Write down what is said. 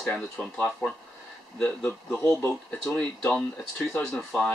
Extended swim platform. The whole boat, it's only done, it's 2005.